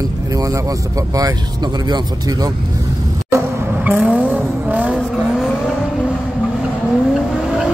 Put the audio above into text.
Anyone that wants to pop by, it's not going to be on for too long.